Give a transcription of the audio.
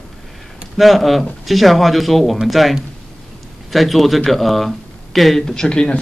那接下来的话就是说我们在做这个gate check in 的。